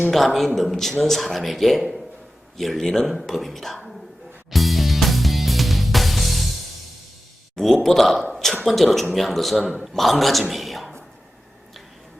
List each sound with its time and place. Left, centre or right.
0.1 s a man's voice: centre
4.5 s music: centre
7.5 s a man's voice: centre
8.2 s a sound: centre
8.6 s a man's voice: centre
10.5 s a sound: centre